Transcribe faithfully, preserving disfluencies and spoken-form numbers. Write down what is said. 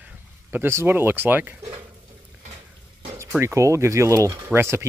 But this is what it looks like. It's pretty cool. It gives you a little recipe.